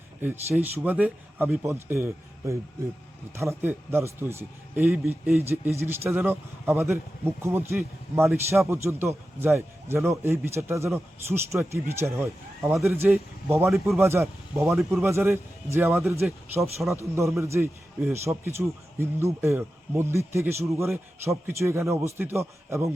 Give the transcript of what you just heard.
সেই সুবাদে আমি থানাতে দ্বারস্থ হয়েছি। এই জিনিসটা যেন আমাদের মুখ্যমন্ত্রী মানিক শাহ পর্যন্ত যায়, যেন এই বিচারটা যেন সুষ্ঠু একটি বিচার হয়। আমাদের যে ভবানীপুর বাজারে যে আমাদের যে সব সনাতন ধর্মের যে সব কিছু হিন্দু মন্দির থেকে শুরু করে সব কিছু এখানে অবস্থিত এবং।